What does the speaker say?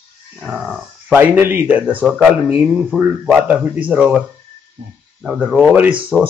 Finally, the so-called meaningful part of it is the rover. Now the rover is so